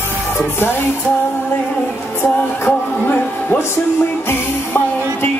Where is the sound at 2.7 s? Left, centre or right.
Left.